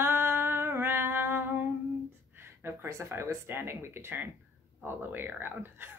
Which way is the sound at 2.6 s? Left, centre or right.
Right.